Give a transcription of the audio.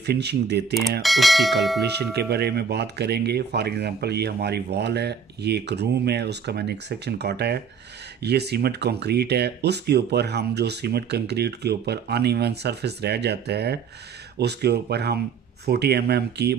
Finishing देते हैं उसकी कैलकुलेशन के बारे में बात करेंगे। फॉर एग्जांपल ये हमारी वॉल है, ये एक रूम है, उसका मैंने एक सेक्शन काटा है, ये सीमेंट कंक्रीट है, उसके ऊपर हम जो सीमेंट कंक्रीट के ऊपर अनइवन सरफेस रह जाता है उसके ऊपर हम 40 mm की।